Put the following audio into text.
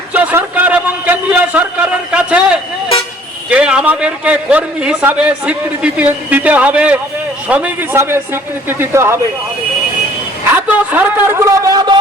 রাজ্য সরকার এবং কেন্দ্রীয় সরকারের কাছে যে আমাদেরকে কর্মী হিসাবে স্বীকৃতি দিতে হবে, শ্রমিক হিসাবে স্বীকৃতি দিতে হবে। এত সরকারগুলো।